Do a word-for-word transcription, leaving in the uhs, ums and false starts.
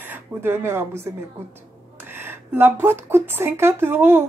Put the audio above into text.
Vous devez me rembourser mes coûts. La boîte coûte cinquante euros.